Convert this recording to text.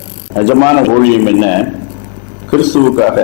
நிஜமான ஊழியம் என்ன? கிறிஸ்துவுக்காக.